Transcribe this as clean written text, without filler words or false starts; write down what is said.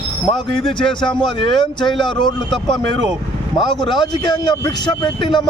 మాకు ఇది చేశాము, అది ఏం చేయలే రోడ్లు తప్ప మీరు మాకు రాజకీయంగా భిక్ష పెట్టిన.